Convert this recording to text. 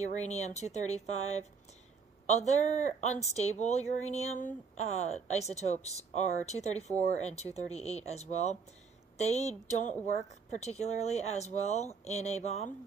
Uranium-235. Other unstable uranium isotopes are 234 and 238 as well. They don't work particularly as well in a bomb.